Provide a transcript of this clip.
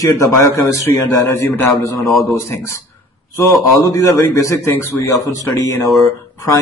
The biochemistry and the energy metabolism and all those things. So although these are very basic things we often study in our